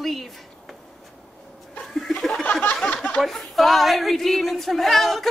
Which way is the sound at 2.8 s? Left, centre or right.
Left.